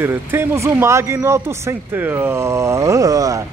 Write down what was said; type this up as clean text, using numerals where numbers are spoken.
Temos o Magno Auto Center.